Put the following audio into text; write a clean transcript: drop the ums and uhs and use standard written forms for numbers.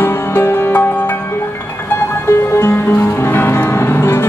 (no speech)